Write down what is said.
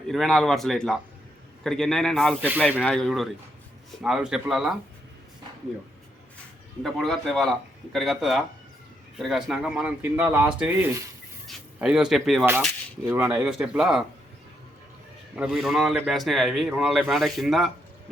24 వరుసలు ఇట్లా. ఇక్కడికి ఎన్ని అయినా 4 స్టెప్లు అయిపోయినాయి. ఇగో చూడర్రి, 4 స్టెప్లల్లా ఇగో ఇంత పొడుగా తేవాలా. ఇక్కడికి వస్తుందా? ఇక్కడికి వచ్చినాక మనం కింద లాస్ట్ ఐదో స్టెప్ ఇవ్వాలా. చూడండి, ఐదో స్టెప్లో మనకు ఈ 270 వచ్చినాయి. అవి 270 అంటే కింద.